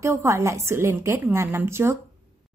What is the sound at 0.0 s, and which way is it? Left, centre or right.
A woman's voice, right.